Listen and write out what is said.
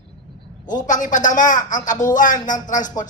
Upang ipadama ang kabuuan ng transport.